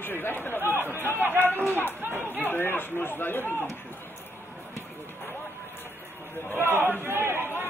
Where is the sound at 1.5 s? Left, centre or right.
Left.